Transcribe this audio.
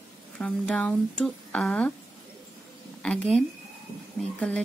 From down to up, again make a